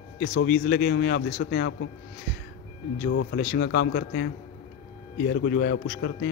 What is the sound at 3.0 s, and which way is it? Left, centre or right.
Speech, left.